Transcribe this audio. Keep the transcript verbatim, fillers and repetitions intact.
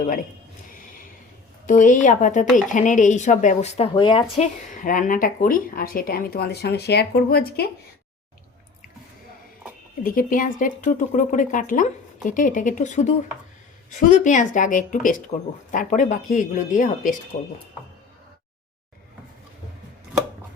এবারে। তো এই আপাতত এখানের এই সব ব্যবস্থা হয়ে আছে, রান্নাটা করি আর সেটা আমি তোমাদের সঙ্গে শেয়ার করব আজকে। এদিকে পেঁয়াজটা একটু টুকরো করে কাটলাম, কেটে এটাকে একটু শুধু শুধু পেঁয়াজটা আগে একটু পেস্ট করব, তারপরে বাকি এগুলো দিয়ে পেস্ট করব।